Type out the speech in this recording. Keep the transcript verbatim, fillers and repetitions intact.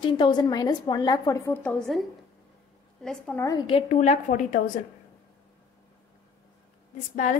Sixteen thousand minus one lakh forty four thousand less பண்ணோன்னா we get two lakh forty thousand. This balance.